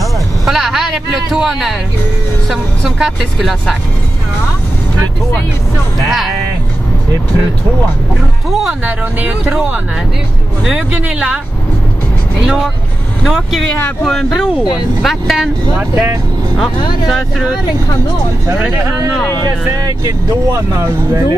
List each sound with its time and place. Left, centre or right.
0.0 s a sound: centre
1.3 s speech: centre
6.0 s speech: centre
8.5 s speech: centre
8.8 s speech: centre
10.9 s speech: centre
13.2 s speech: centre
14.0 s speech: centre
15.9 s speech: right
16.5 s speech: centre
19.4 s speech: right